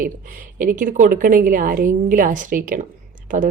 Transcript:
എനിക്കിത് കൊടുക്കണമെങ്കിൽ ആരെങ്കിലും ആശ്രയിക്കണം. അപ്പോൾ.